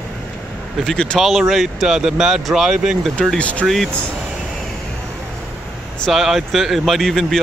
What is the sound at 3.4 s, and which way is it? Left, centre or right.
Speech, centre.